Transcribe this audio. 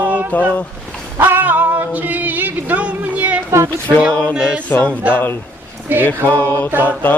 A oczy ich dumnie utkwione są w dal. Piechota ta.